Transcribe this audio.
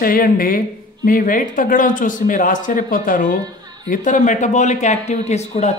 చేయండి. మీ వెయిట్ తగ్గడం చూసి మీరు ఆశ్చర్యపోతారు. ఇతర మెటబాలిక్ యాక్టివిటీస్ కూడా.